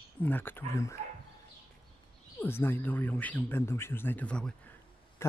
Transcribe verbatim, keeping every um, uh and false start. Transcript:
Na którym znajdują się, będą się znajdowały.